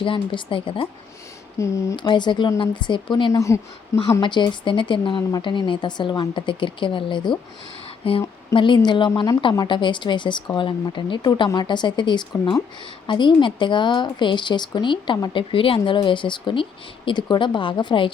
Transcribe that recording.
అనిపిస్తాయి కదా. వైజాగ్లో ఉన్నంతసేపు నేను మా అమ్మ చేస్తేనే తిన్నాను అనమాట. నేనైతే అసలు వంట దగ్గరికి వెళ్ళలేదు. మళ్ళీ ఇందులో మనం టమాటా పేస్ట్ వేసేసుకోవాలన్నమాట అండి. 2 టమాటాస్ అయితే తీసుకున్నాం. అది మెత్తగా పేస్ట్ చేసుకుని టమాటా ప్యూరీ అందులో వేసేసుకుని ఇది కూడా బాగా ఫ్రై.